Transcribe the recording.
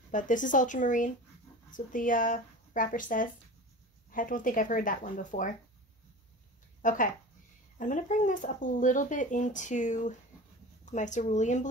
But this is ultramarine. That's what the wrapper says. I don't think I've heard that one before. Okay, I'm going to bring this up a little bit into my cerulean blue.